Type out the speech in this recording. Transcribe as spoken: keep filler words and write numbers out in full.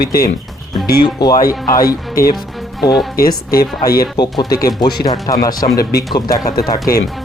DYFI ও SFI এর পক্ষ থেকে বসিরহাট থানার সামনে বিক্ষোভ দেখাতে থাকে।